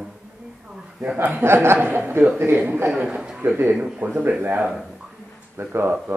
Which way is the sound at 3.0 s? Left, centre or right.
Centre.